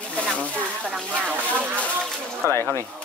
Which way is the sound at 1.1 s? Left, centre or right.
Right.